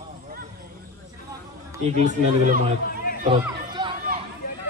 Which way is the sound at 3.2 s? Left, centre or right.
Centre.